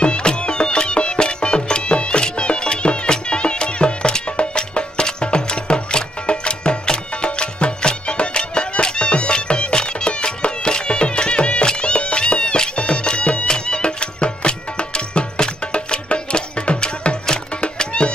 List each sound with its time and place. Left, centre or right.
0.0 s music: left